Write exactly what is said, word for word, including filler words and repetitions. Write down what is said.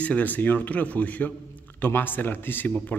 Del Señor tu refugio, tomaste al Altísimo por